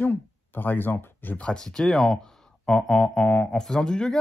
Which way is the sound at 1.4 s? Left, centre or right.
Centre.